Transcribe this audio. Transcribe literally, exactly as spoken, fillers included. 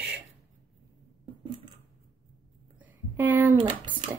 And lipstick.